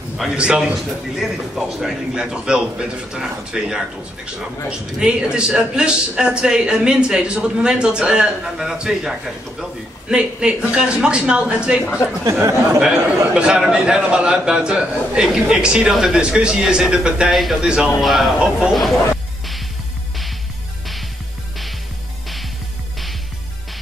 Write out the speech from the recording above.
Maar die leerlinggetalstijging leidt toch wel met een vertraging van 2 jaar tot extra bekostiging? Nee, het is plus 2, min 2. Dus op het moment dat... Ja, maar na 2 jaar krijg je toch wel die... Nee, dan krijgen ze maximaal 2%. We gaan hem niet helemaal uitbuiten. Ik zie dat er discussie is in de partij, dat is al hoopvol.